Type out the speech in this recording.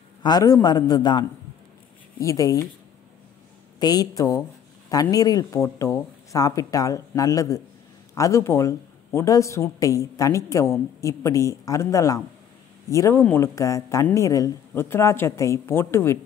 அருமருந்துதான். இதை தேய்த்தோ தண்ணீரில் போட்டோ சாப்பிட்டால் நல்லது. அதுபோல் உடல் சூட்டை தணிக்கவும் இப்படி அருந்தலாம். இரவு முழுக்க தண்ணீரில் ருத்ராட்சத்தை போட்டுவிட்டு.